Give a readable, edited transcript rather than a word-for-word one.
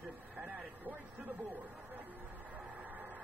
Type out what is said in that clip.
And added points to the board.